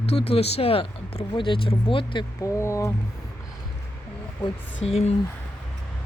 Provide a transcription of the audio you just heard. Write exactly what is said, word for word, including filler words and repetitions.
Тут лише проводять роботи по оцім.